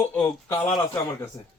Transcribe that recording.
Colour আছে আমার কাছে।